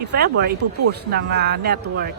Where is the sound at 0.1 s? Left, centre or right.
Right.